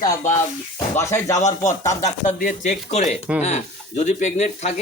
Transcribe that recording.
বা বাসায় যাওয়ার পর তার ডাক্তার দিয়ে চেক করে, হ্যাঁ, যদি প্রেগনেন্ট থাকে।